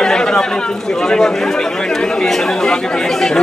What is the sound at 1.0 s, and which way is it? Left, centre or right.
Speech, centre.